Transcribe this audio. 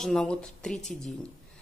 На вот третий день.